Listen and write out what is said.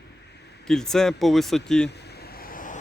Кільце по висоті.